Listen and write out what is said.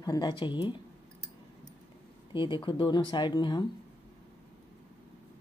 फंदा चाहिए। ये देखो दोनों साइड में हम।